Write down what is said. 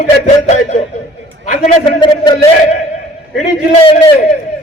ಅಂತ ಹೇಳ್ತಾ ಇತ್ತು. ಅಂದಿನ ಸಂದರ್ಭದಲ್ಲಿ ಇಡೀ ಜಿಲ್ಲೆಯಲ್ಲಿ.